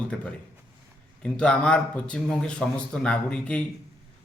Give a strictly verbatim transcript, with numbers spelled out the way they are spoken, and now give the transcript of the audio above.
বলতে পারি, কিন্তু আমার পশ্চিমবঙ্গের সমস্ত নাগরিকই।